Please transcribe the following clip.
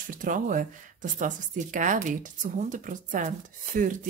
Vertrauen, dass das, was dir gegeben wird, zu 100% für